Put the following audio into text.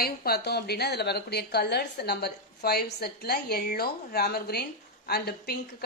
பார்த்தோம் அப்படின்னா இதில் வரக்கூடிய colours number 5 settle yellow, Ramar green and pink.